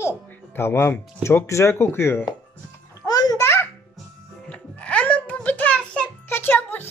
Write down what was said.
Tamam. Çok güzel kokuyor. Onda ama bu biterse kaçıyor bu.